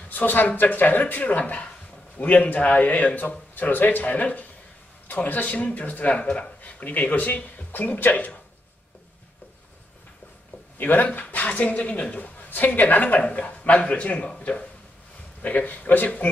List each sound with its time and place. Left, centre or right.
0.1 s a man's voice: left
10.8 s a man's voice: left